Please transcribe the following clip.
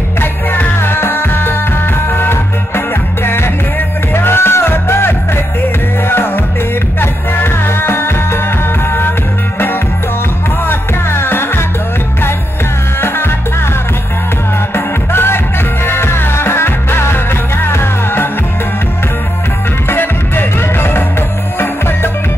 កញ្ញា ចាំតែនាងរាវដូចស្រីទាវទេពកញ្ញា រងសអស្ចារ្យដូចកញ្ញាតារាចាដូចកញ្ញាតារាចា។ ជាតិជ័យទៅបលុក។